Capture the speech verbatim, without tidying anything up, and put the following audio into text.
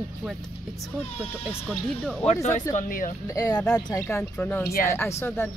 Puerto, it's called Puerto Escondido. What is Puerto Escondido. Yeah, that I can't pronounce. Yeah. I, I saw that.